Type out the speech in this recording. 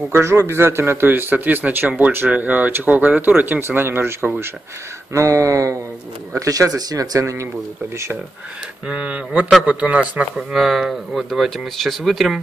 Укажу обязательно, то есть, соответственно, чем больше чехол клавиатуры, тем цена немножечко выше. Но отличаться сильно цены не будут, обещаю. Вот так вот у нас, вот давайте мы сейчас вытрем.